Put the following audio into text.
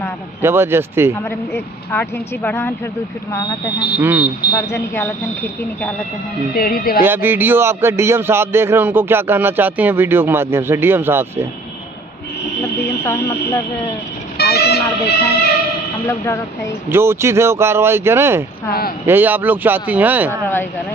जबरदस्ती। हमारे 8 इंची बढ़ा है, फिर 2 फीट मांगते हैं। बर्जा निकालते हैं, खिड़की निकालते हैं। टेढ़ी दीवार। या वीडियो आपका डीएम साहब देख रहे हैं, उनको क्या कहना चाहती हैं वीडियो के माध्यम से डीएम साहब से? मतलब डीएम साहब मतलब आए के हमारे देखें, हम लोग डरत है। जो उचित है वो कार्रवाई करें। हाँ। यही आप लोग चाहती हैं। कार्रवाई करें।